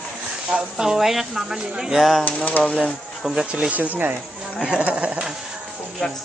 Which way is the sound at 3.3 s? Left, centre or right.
Centre.